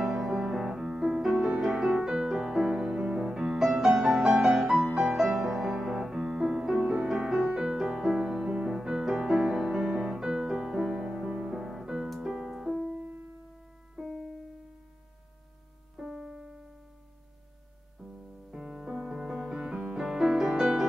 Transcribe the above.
(no speech)